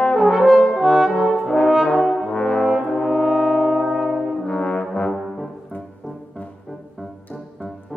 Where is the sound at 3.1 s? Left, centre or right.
Centre.